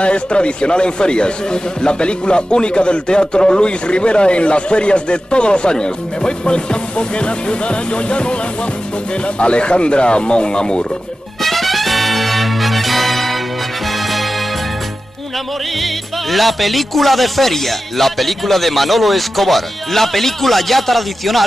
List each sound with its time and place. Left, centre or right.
0.0 s speech: left
11.4 s music: centre
15.8 s speech: centre